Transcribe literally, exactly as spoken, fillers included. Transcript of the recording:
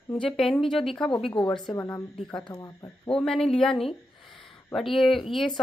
मुझे पेन भी जो दिखा वो भी गोबर से बना दिखा था वहाँ पर, वो मैंने लिया नहीं, बट ये ये।